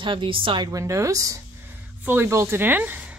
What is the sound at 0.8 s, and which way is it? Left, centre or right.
Speech, right.